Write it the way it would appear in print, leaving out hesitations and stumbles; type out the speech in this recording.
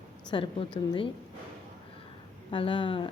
సరిపోతుంది. అలా.